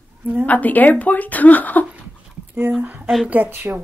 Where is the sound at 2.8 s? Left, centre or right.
Right.